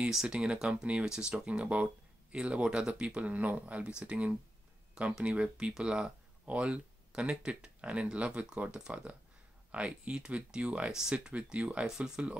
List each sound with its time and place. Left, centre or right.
0.1 s speech: centre